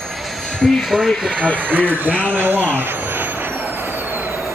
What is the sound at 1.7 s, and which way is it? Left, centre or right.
Speech, right.